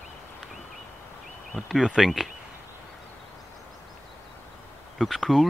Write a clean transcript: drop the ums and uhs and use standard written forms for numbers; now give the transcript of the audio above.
What do you think? Looks cool.